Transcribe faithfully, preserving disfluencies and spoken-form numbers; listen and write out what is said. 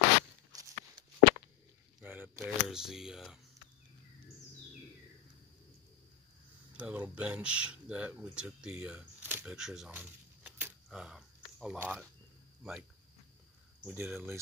Right up there is the uh, that little bench that we took the, uh, the pictures on uh, a lot. Like, we did at least.